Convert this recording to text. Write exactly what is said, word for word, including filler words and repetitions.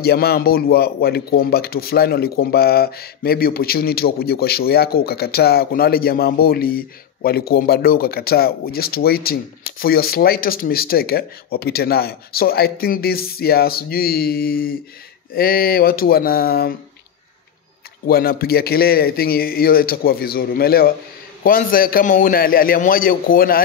Jamaa ambao uliwa- walikuomba kitu fulani, walikuomba maybe opportunity wa kuja kwa show yako ukakataa. Kuna wale jamaa ambao uli- walikuomba do ukakataa, just waiting for your slightest mistake, eh, wapite nayo. So I think this ya sijui eh, watu wana wanapiga kelele, I think hiyo itakuwa vizuri, umeelewa? Kwanza kama una aliamuaje kuona.